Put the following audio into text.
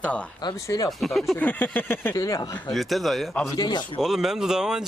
Abi şöyle yaptı abi şöyle. Şöyle yap. Yeter dayı. Abi Gel yap. Oğlum benim dudağıma.